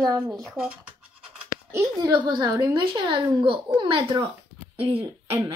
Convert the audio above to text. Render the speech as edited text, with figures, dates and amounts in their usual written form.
Amico. Il Dilofosauro invece era lungo 1,5 metri.